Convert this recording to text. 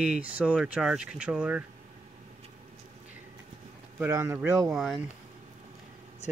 Solar charge controller. But on the real one, it